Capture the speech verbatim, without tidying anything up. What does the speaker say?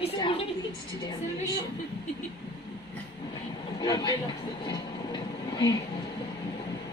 Doubt leads to damnation. No.